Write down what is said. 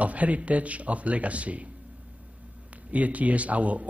Of heritage, of legacy. It is our